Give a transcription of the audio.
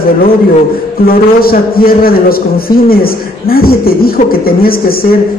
Velorio, gloriosa tierra de los confines, nadie te dijo que tenías que ser.